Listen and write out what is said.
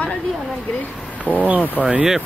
Ali, ó, na igreja. Porra, pai. E aí,